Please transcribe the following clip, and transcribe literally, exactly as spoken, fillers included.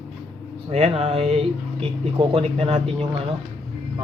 So ayan, ay i-connect na natin yung ano.